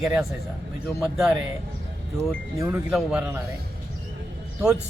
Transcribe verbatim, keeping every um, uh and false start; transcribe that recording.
असायचा, म्हणजे जो मतदार आहे, जो निवडणुकीला उभा राहणार आहे, तोच.